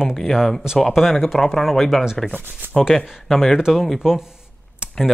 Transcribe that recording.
முக்கியம். ஸோ அப்போ தான் எனக்கு ப்ராப்பரான ஒயிட் பேலன்ஸ் கிடைக்கும். ஓகே, நம்ம எடுத்ததும் இப்போது இந்த